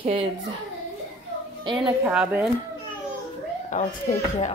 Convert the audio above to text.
Kids in a cabin. I'll take you.